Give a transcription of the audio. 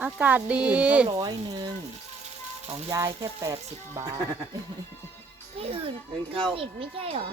อากาศดี อื่นเขา100ของยายแค่80 บาท ที่อื่น เงินเข้า 20ไม่ใช่เหรอ?